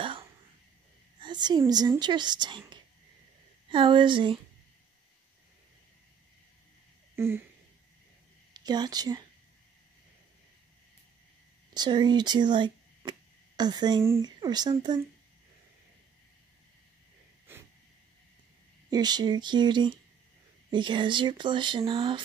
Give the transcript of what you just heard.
That seems interesting. How is he? Gotcha. So are you two like a thing or something? You're sure, cutie? Because you're blushing off.